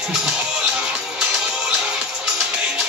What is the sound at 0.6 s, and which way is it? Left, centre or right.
Music, right.